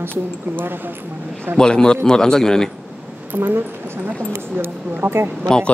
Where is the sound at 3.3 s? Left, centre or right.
Right.